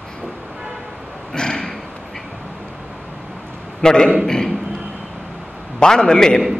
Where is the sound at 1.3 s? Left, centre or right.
Centre.